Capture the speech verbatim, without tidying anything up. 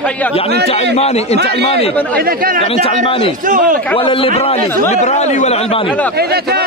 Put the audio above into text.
يعني انت علماني، انت علماني، يعني انت علماني ولا ليبرالي؟ ليبرالي ولا علماني؟ إذا كان.